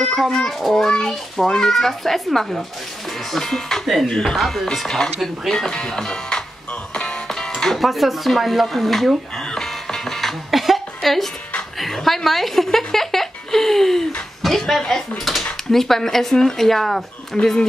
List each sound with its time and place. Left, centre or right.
0.3 s speech: centre
0.8 s speech: centre
6.9 s music: centre
7.2 s speech: centre
9.6 s music: centre
10.5 s a sound: centre
11.8 s a woman's voice: centre
17.4 s speech: centre